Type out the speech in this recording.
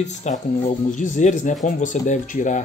Está com alguns dizeres, né? Como você deve tirar.